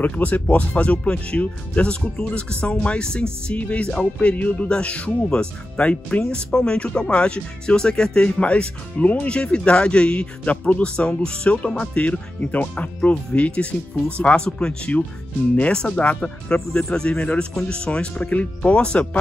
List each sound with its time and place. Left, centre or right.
0.0 s speech: left; by 17.2 s centre
17.2 s speech: left